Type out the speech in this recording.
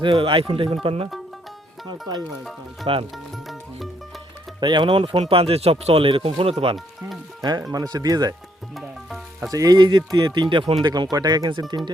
IPhone টাইফোন পান না? হ্যাঁ, পাই ভাই, পাই। পান। তাই এমন এমন ফোন পান যে সব চলে, এরকম ফোনও তো পান? হ্যাঁ, মানে সে দিয়ে যায়। দেয়। আচ্ছা, এই যে তিনটা ফোন দেখলাম, কয় টাকা কিনছেন তিনটে?